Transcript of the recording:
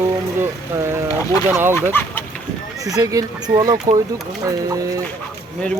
Tavuğumuzu buradan aldık. Şu şekil çuvala koyduk. Mecbur.